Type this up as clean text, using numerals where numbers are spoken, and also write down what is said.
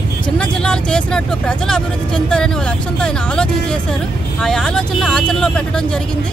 చిన్న జిల్లాలు చేసినట్టు ప్రజలు అభివృద్ధి చెందుతారని లక్ష్యంతో ఆయన ఆలోచన చేశారు. ఆ ఆలోచన ఆచరణలో పెట్టడం జరిగింది.